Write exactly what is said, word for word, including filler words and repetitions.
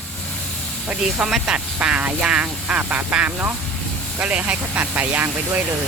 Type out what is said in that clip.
พอดีเขามาตัดป่ายางอ่าป่าปาล์มเนาะ ก็เลยให้เขาตัดป่ายางไปด้วยเลย